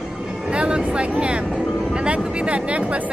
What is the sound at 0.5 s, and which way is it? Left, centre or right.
Speech, right.